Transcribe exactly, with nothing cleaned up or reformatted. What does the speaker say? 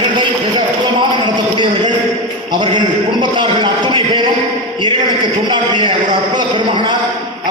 நிகழ்வை மிக அற்புதமாக நடத்தக்கூடியவர்கள். அவர்கள் குடும்பத்தார்கள் அத்துணை பேரும் இறைவனுக்கு தொண்டாற்றிய ஒரு அற்புத பெருமகனார்.